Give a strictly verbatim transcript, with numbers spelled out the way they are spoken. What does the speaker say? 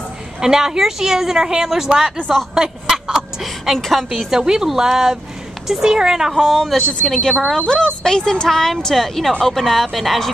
And now here she is in her handler's lap, just all laid out and comfy. So we love to see her in a home that's just gonna give her a little space and time to, you know, open up. And as you